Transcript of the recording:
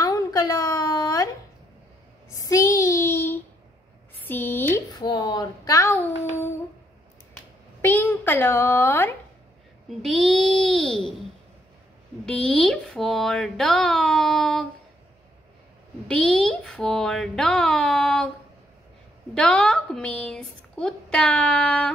Brown color. C. C for cow. Pink color. D. D for dog. D for dog. Dog means kutta.